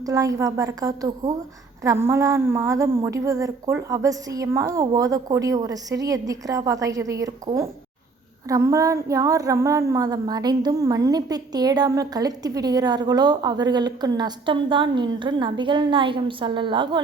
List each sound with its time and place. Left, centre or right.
0.0 s a woman's voice: centre